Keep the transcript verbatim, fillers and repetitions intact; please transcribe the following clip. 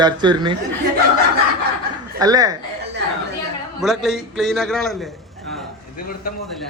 വിചാരിച്ചു വരുന്നേ അല്ലേ? ഇവിടെ ക്ലീൻ ക്ലീൻ ആക്കണ ആളല്ലേ? ഇത് ഇവിടുത്തെ മുതലാ.